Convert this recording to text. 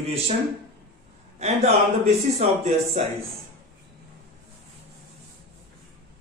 Duration and on the basis of their size.